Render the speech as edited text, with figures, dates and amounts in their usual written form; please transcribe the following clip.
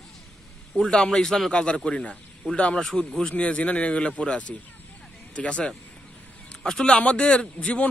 উল্টা আমরা ইসলামের কাজ আর করি না, উল্টা আমরা সুদ ঘুষ নিয়ে জিনা নিয়ে গেলে পড়ে আছি, ঠিক আছে? আসলে আমাদের জীবন।